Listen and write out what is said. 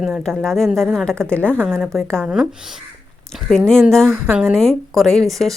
കേട്ടോ. അല്ലാതെ എന്തായാലും നടക്കത്തില്ല. അങ്ങനെ പോയി കാണണം. പിന്നെ എന്താ, അങ്ങനെ കുറേ വിശേഷം.